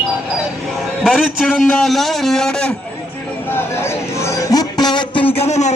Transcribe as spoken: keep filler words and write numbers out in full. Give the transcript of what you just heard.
ഭരിച്ചിടുന്ന ലഹരിയോട് വിപ്ലവത്തിൻ കഥ.